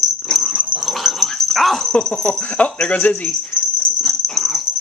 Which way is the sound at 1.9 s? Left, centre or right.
Centre.